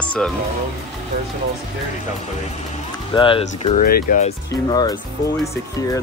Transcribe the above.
Awesome. Personal security company. That is great, guys. Team R is fully secure.